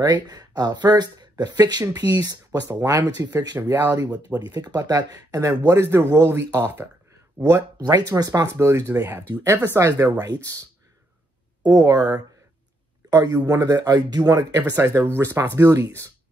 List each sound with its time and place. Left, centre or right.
0.0 s speech: right
2.8 s speech: right
3.7 s speech: right
4.5 s speech: right
4.7 s speech: right
5.6 s speech: right
7.4 s speech: right
8.1 s speech: right
8.5 s speech: right
10.1 s speech: right
11.7 s speech: right
13.5 s speech: right
14.2 s speech: right
15.1 s speech: right